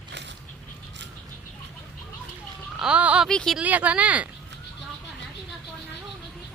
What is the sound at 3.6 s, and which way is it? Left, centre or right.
Speech, right.